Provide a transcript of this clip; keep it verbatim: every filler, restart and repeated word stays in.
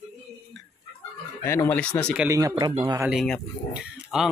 Ayan, umalis na si Kalingap Rab, mga Kalingap. Ang